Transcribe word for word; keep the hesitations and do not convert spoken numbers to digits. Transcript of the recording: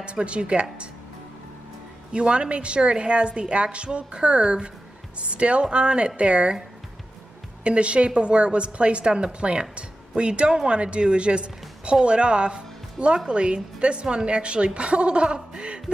That's what you get. You wanna make sure it has the actual curve still on it there in the shape of where it was placed on the plant. What you don't wanna do is just pull it off. Luckily, this one actually pulled off.